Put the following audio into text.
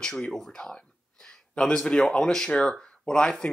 Over time. Now in this video, I want to share what I think